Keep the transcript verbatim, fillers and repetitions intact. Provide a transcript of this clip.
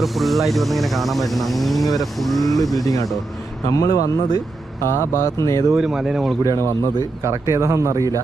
ഫുള്ളായിട്ട് വന്നിങ്ങനെ കാണാൻ പറ്റുന്ന അങ്ങ് വരെ ഫുള്ള് ബിൽഡിംഗ് ആട്ടോ. നമ്മൾ വന്നത് ആ ഭാഗത്തു നിന്ന് ഏതോ ഒരു മലേനെ മുകളിൽ കൂടിയാണ് വന്നത്. കറക്റ്റ് ഏതാണെന്ന് അറിയില്ല.